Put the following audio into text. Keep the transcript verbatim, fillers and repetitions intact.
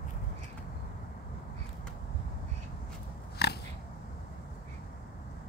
(no speech)